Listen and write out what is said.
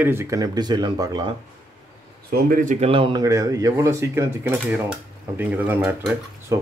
Chicken எப்படி செய்யலான்னு பார்க்கலாம். சோம்பேறி சிக்கன்லாம் ஒன்றும் கிடையாது, எவ்வளோ சீக்கிரம் சிக்கனை செய்கிறோம் அப்படிங்கிறது தான் மேட்ரு. ஸோ